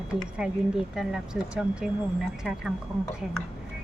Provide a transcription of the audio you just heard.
สดีค่ะ ยินดีต้อนรับสู่ช่องเจ๊หงนะคะทำของแข็ง